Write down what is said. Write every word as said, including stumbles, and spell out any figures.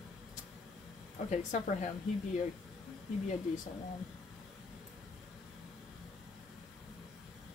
Okay, except for him. He'd be a, he'd be a decent one.